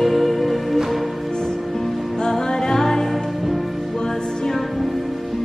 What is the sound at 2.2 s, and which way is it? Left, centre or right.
Music, centre.